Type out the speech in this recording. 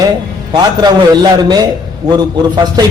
பார்க்குறவங்க எல்லாருமே ஒரு ஃபர்ஸ்ட்.